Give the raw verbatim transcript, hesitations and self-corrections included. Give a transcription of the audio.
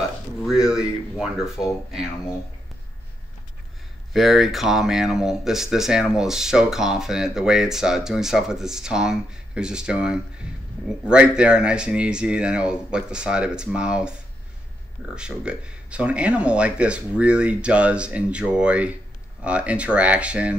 Really wonderful animal. Very calm animal. This, this animal is so confident. The way it's, uh, doing stuff with its tongue, it was just doing right there, nice and easy. Then it will lick the side of its mouth. You're so good. So an animal like this really does enjoy, uh, interaction.